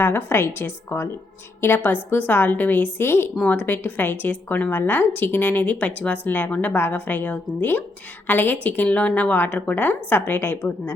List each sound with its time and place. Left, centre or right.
0.0 s a woman's voice: left